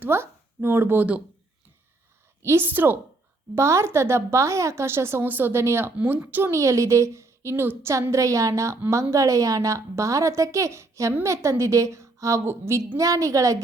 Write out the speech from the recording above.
ನೋಡ್ಬೋದು. ಇಸ್ರೋ ಭಾರತದ ಬಾಹ್ಯಾಕಾಶ ಸಂಶೋಧನೆಯ ಮುಂಚೂಣಿಯಲ್ಲಿದೆ. ಇನ್ನು ಚಂದ್ರಯಾನ, ಮಂಗಳಯಾನ ಭಾರತಕ್ಕೆ ಹೆಮ್ಮೆ ತಂದಿದೆ ಹಾಗೂ ವಿಜ್ಞಾನಿಗಳ.